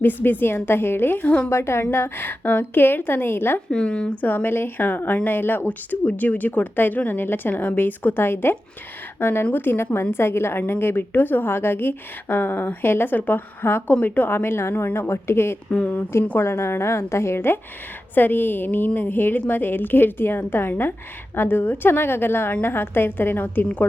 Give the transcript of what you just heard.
ಬಿಸಿ ಬಿಸಿ ಅಂತ ಹೇಳಿ. ಬಟ್ ಅಣ್ಣ ಕೇಳ್ತಾನೇ ಇಲ್ಲ. ಸೊ ಆಮೇಲೆ ಅಣ್ಣ ಎಲ್ಲ ಉಜ್ಜಿ ಉಜ್ಜಿ ಕೊಡ್ತಾಯಿದ್ರು, ನಾನೆಲ್ಲ ಚೆನ್ನಾಗಿ ಬೇಯಿಸ್ಕೊತಾ ಇದ್ದೆ. ನನಗೂ ತಿನ್ನೋಕ್ಕೆ ಮನಸ್ಸಾಗಿಲ್ಲ ಅಣ್ಣಂಗೆ ಬಿಟ್ಟು. ಸೊ ಹಾಗಾಗಿ ಎಲ್ಲ ಸ್ವಲ್ಪ ಹಾಕ್ಕೊಂಬಿಟ್ಟು ಆಮೇಲೆ ನಾನು ಅಣ್ಣ ಒಟ್ಟಿಗೆ ತಿನ್ಕೊಳ್ಳೋಣ ಅಣ್ಣ ಅಂತ ಹೇಳಿದೆ. ಸರಿ, ನೀನು ಹೇಳಿದ ಮಾತು ಎಲ್ಲಿ ಕೇಳ್ತೀಯಾ ಅಂತ ಅಣ್ಣ. ಅದು ಚೆನ್ನಾಗಾಗಲ್ಲ, ಅಣ್ಣ ಹಾಕ್ತಾ ಇರ್ತಾರೆ, ನಾವು ತಿನ್ಕೊಳ್ಳೋ.